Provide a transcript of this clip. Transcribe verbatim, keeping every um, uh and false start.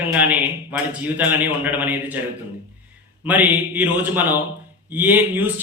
గానే వాళ్ళ జీవితాలని ఉండడం అనేది జరుగుతుంది. మరి ఈరోజు మనం ఏ న్యూస్.